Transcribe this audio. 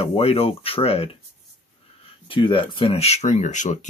White oak tread to that finished stringer, so it